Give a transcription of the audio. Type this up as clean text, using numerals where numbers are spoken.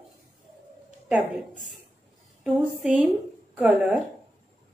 Tablets. Two same color.